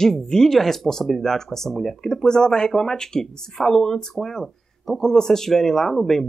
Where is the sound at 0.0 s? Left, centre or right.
Centre.